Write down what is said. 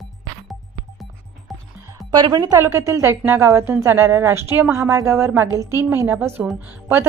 परभणी तालुक्यातील दैठणा गावातून जाणाऱ्या राष्ट्रीय महामार्गावर मागील 3 महिन्यापासून पथ.